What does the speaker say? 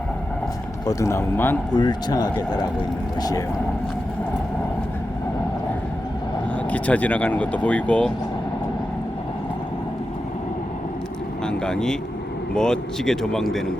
버드나무만 울창하게 자라고 있는 곳이에요. 기차 지나가는 것도 보이고 한강이 멋지게 조망되는.